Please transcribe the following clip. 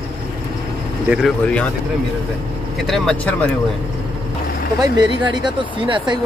देख रहे हो, और यहाँ देख रहे हो मिरर पे कितने मच्छर मरे हुए हैं। तो भाई मेरी गाड़ी का तो सीन ऐसा ही हुआ।